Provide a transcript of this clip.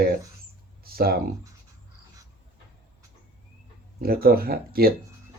8 3 แล้วก็ 5 7